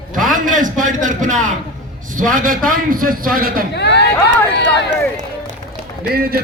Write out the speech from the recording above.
Congress party తరఫున స్వాగతం, సుస్వాగతం. నేను.